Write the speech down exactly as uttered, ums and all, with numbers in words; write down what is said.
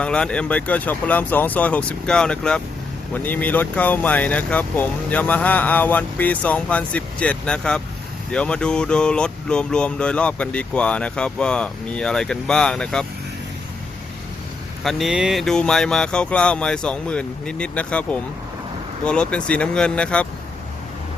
ทางร้าน M Biker Shop พระรามสองซอย หกสิบเก้า นะครับ วันนี้มีรถเข้าใหม่นะครับผม Yamaha อาร์ วัน ปี สองพันสิบเจ็ด นะครับ เดี๋ยวมาดูดูรถรวมๆโดยรอบกันดีกว่านะครับ ว่ามีอะไรกันบ้างนะครับ คันนี้ดูไมล์มาคร่าวๆไมล์สองหมื่น นิดๆนะครับผม ตัวรถเป็นสีน้ำเงินนะครับ